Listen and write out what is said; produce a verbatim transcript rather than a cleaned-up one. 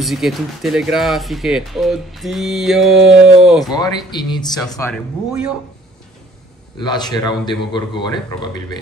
Musiche, tutte le grafiche. Oddio. Fuori inizia a fare buio. Là c'era un demogorgone, probabilmente.